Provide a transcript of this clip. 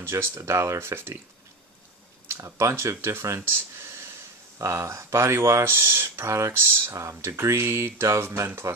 Just $1.50. A bunch of different body wash products, Degree, Dove Men+.